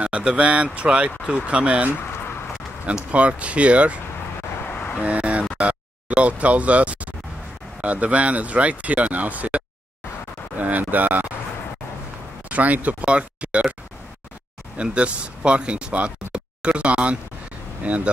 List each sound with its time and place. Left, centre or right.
0.0 s speech: right
3.1 s speech: right
4.6 s vehicle: left
5.0 s vehicle: right
5.6 s speech: right
10.6 s a sound: right
12.4 s speech: right
14.8 s speech: right